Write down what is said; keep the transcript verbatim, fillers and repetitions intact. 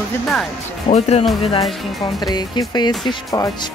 Novidade. Outra novidade que encontrei aqui foi esses potes.